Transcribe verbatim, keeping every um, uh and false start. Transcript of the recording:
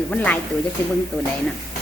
มันหลายตัวจะสิเบิ่งตัวใดเนาะ